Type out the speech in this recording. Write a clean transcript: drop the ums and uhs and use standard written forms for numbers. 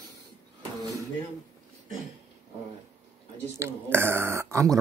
Ma'am, I just want to hold. I'm going to